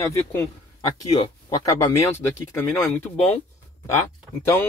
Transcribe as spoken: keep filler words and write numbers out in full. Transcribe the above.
A ver com aqui, ó, com o acabamento daqui, que também não é muito bom, tá? Então